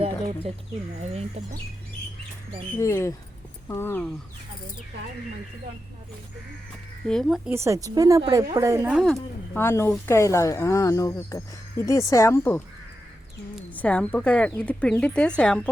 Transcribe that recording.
అదొకటి చచ్చిపోయింది. అదేంటబ్బా? ఇది అదేదో కాయ మంచిది అంటున్నారు, ఏంటిది? ఏమో, ఈ చచ్చిపోయినప్పుడు ఎప్పుడైనా నూకాయలాగా, నూకాయ. ఇది షాంపూ కాయ. ఇది పిండితే షాంపూ.